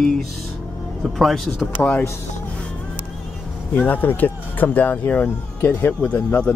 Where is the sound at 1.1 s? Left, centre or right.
Centre.